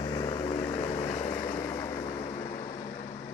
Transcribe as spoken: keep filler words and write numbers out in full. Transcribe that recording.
(no speech)